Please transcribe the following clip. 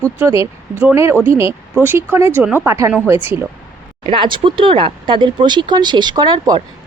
পুত্রদের দ্রোণের অধীনে প্রশিক্ষণের জন্য পাঠানো হয়েছিল। রাজপুত্ররা তাদের প্রশিক্ষণ শেষ করার পর।